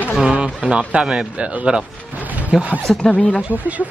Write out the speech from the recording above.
انه عم تعمل غرف. يو حبستنا ميلا، شوفي شوفي.